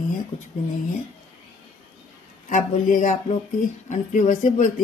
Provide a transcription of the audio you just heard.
है, कुछ भी नहीं है। आप बोलिएगा आप लोग की आंटी वैसे बोलती।